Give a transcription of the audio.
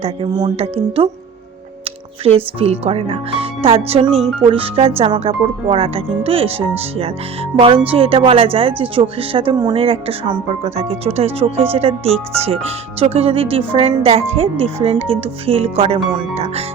থাকে, মনটা কিন্তু ফ্রেশ ফিল করে না। তার জন্যেই পরিষ্কার জামা কাপড় পরাটা কিন্তু এসেনশিয়াল। বরঞ্চ এটা বলা যায় যে চোখের সাথে মনের একটা সম্পর্ক থাকে। চোখে যেটা দেখছে, চোখে যদি ডিফারেন্ট দেখে, ডিফারেন্ট কিন্তু ফিল করে মনটা।